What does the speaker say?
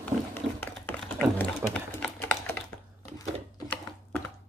А ну, господи.